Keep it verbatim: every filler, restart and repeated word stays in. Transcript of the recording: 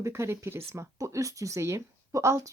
Bir kare prizma. Bu üst yüzeyi, bu alt.